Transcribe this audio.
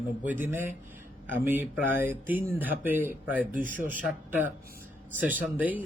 90 দিনে আমি প্রায় 3 ধাপে প্রায় 260টা সেশন দেই।